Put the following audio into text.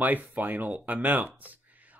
My final amounts.